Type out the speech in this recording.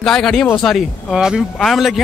गाय खड़ी है बहुत सारी, अभी आम लगी।